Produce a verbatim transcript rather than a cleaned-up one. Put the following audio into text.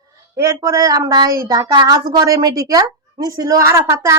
এরপরে আমরা এই ঢাকা আজগরে মেডিকেল নিছিল আরাফাতে।